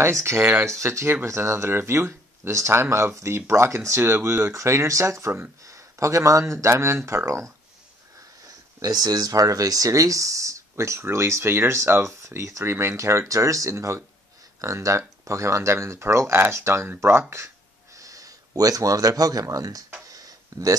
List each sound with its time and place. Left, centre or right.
0.0 s speech: right
8.7 s speech: right
17.9 s speech: right
20.1 s a sound: right